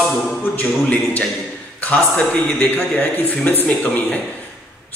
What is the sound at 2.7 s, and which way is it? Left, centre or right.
A man's voice, left.